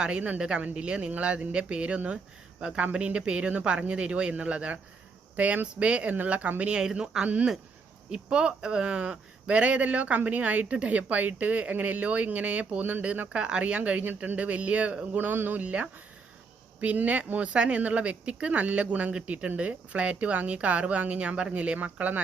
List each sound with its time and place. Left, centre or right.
0.0 s speech: centre